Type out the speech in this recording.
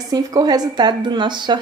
Assim ficou o resultado do nosso.